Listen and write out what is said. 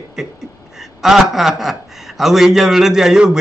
Àwọn èyí jẹ́ mi rántí ayé ògbé.